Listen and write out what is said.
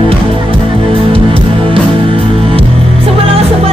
Sa malakas na.